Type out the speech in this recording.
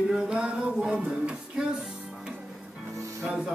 Than a woman's kiss. 'Cause